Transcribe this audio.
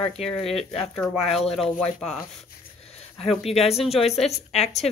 Gear, after a while it'll wipe off. I hope you guys enjoyed this activity.